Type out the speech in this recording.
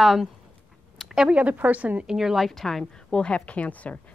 Every other person in your lifetime will have cancer.